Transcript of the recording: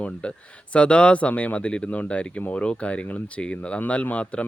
കൊണ്ട് സദാസമയം അതിലിരുന്നുകൊണ്ടായിരിക്കും ഓരോ കാര്യങ്ങളും ചെയ്യുന്നത്. എന്നാൽ മാത്രമേ.